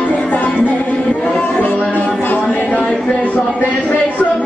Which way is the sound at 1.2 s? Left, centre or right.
Centre.